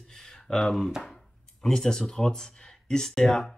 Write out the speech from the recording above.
Nichtsdestotrotz ist der